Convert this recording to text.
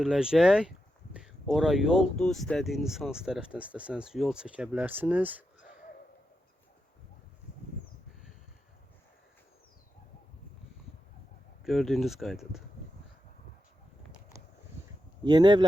Ora yoldur. İstədiyiniz hansı tərəfdən istəsəniz yol çəkə bilərsiniz. Gördüyünüz qaydada. Yeni evlər.